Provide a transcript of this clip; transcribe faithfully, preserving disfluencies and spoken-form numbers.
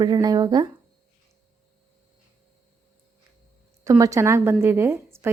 ಬಿಡೋಣ ಇವಾಗ. ತುಂಬ ಚೆನ್ನಾಗಿ ಬಂದಿದೆ. ಸ್ಪೈ.